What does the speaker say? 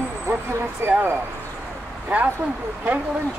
WikiLeaks era. Caitlin.